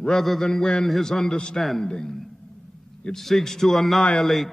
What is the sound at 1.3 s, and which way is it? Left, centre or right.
Mantra, left.